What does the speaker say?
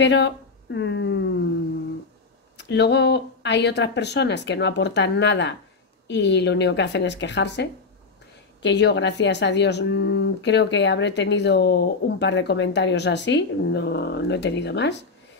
Pero luego hay otras personas que no aportan nada y lo único que hacen es quejarse, que yo, gracias a Dios, creo que habré tenido un par de comentarios así, no he tenido más.